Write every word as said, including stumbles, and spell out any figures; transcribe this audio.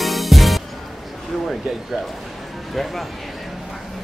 You don't want to get Grab ah? Grab ah.